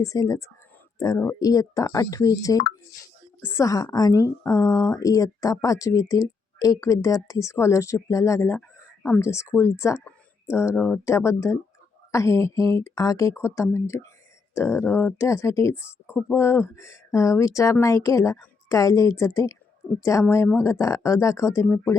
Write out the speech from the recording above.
दिसेलच. तर इयत्ता आठवीचे 6 आणि इयत्ता पाचवीतील एक विद्यार्थी स्कॉलरशिपला लागला आमच्या स्कूलचा. तर त्याबद्दल आहे हे, हा केक होता म्हणजे. तर त्यासाठीच खूप विचार नाही केला काय लिहायचं ते, त्यामुळे मग आता दाखवते मी पुढे.